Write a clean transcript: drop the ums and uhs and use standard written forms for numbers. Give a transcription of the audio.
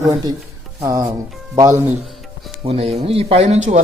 బాలని ఉన్నాయి. ఈ పైనుంచి.